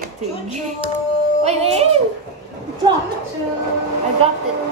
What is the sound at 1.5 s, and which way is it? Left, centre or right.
Speech, centre.